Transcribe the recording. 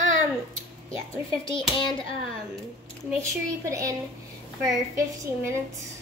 Yeah, 350, and make sure you put it in for 15 minutes.